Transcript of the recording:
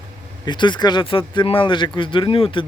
І хтось каже, це ти мелиш якусь дурню, ти.